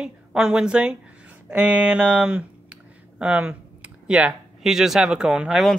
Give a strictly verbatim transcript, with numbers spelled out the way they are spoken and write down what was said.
On Wednesday, and um, um, yeah, he just have a cone. I won't.